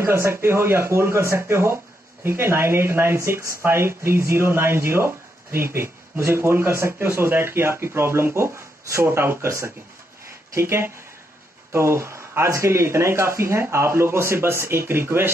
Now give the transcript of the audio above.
कर सकते हो या कॉल कर सकते हो, ठीक है, 9896530903 पे मुझे कॉल कर सकते हो, सो that कि आपकी प्रॉब्लम को सॉर्ट आउट कर सके, ठीक है। तो आज के लिए इतना ही काफी है। आप लोगों से बस एक रिक्वेस्ट।